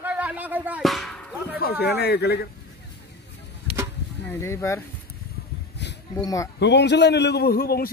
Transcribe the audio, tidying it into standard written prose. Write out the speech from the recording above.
नायदो एबार बमा होबावनोसैलायनो लोगोफोर, होबावनोसै।